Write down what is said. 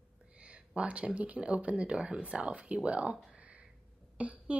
Watch him. He can open the door himself. He will.